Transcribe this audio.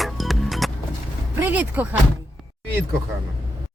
Привіт, коханий. Привіт, кохана.